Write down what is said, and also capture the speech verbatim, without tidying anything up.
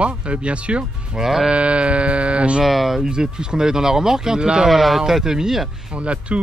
Euh, bien sûr. Voilà. Euh, On a usé tout ce qu'on avait dans la remorque, hein, tout a, Là, voilà. tout a été mis. On a tout.